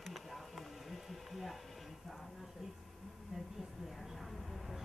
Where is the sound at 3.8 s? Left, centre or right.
Centre.